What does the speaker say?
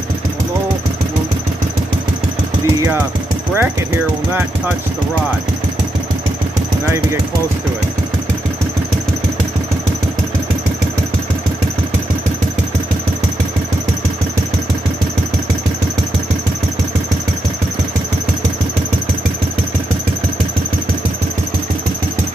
The bracket here will not touch the rod. Will not even get close to it.